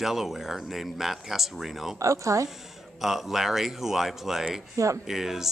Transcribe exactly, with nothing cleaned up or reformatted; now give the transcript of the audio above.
Delaware named Matt Casarino. Okay. Uh, Larry, who I play, Yep. is.